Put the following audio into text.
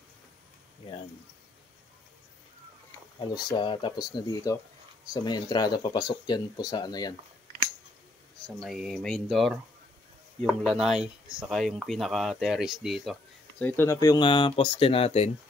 Yan. Halos tapos na dito. Sa may entrada papasok dyan po sa ano yan. Sa may main door. Yung lanai, saka yung pinaka terrace dito. So ito na po yung poste natin.